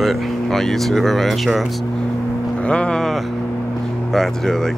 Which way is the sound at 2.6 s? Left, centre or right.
Centre.